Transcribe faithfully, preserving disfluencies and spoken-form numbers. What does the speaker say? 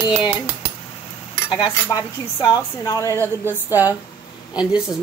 And I got some barbecue sauce and all that other good stuff. And this is